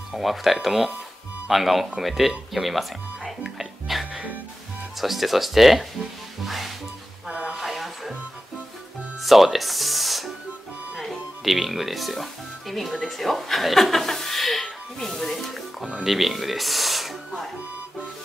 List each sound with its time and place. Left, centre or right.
0.2 s speech: centre
6.4 s music: centre
7.2 s a sound: right
7.5 s music: centre
9.2 s speech: centre